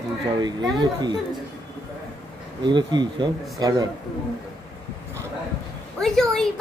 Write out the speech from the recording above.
সব এগুলো কি? এগুলো কি সব গার্ডার? ওই যে ওই।